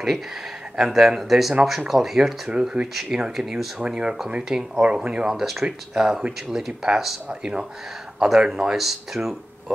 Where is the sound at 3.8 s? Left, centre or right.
Right.